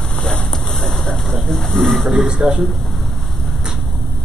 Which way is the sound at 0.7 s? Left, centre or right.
Centre.